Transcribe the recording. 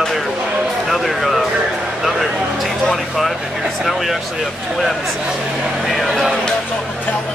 Another T25 in here. So now we actually have twins, and.